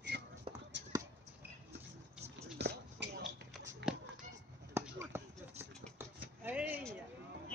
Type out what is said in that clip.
哎呀。